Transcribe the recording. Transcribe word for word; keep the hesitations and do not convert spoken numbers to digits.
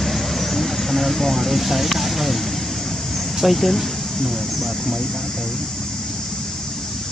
Channel បងអរុនចៃដាក់ទៅ បីជើង នោះបាទថ្មីដាក់ទៅ។